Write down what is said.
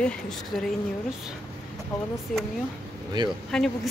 Üsküdar'a iniyoruz. Hava nasıl yanıyor? Yanıyor. Hani bugün